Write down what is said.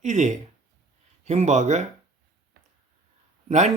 ಇದೆ. ಹಿಂಭಾಗ.